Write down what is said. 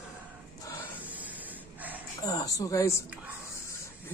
So guys.